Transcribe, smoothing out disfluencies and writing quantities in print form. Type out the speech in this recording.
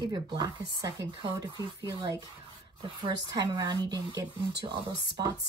Give your black a second coat if you feel like the first time around you didn't get into all those spots.